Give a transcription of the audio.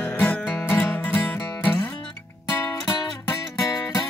(no speech)